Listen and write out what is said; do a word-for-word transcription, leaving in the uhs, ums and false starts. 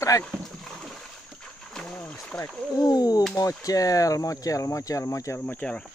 Strike. Oh, strike. Uh, mocel, mocel, mocel, mocel, mocel.